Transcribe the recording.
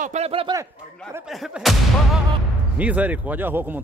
Peraí. Misericórdia, a rua como